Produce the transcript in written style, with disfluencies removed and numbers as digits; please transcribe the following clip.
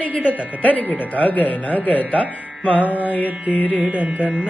தரிகிட தக தரிகிட தக நக த மாய திருடன்.